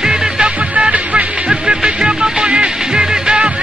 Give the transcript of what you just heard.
Get it down for 93. And Jimmy Jam, my boy, get it down.